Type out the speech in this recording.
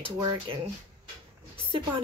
To work and sip on.